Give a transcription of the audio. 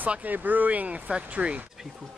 Sake brewing factory. People.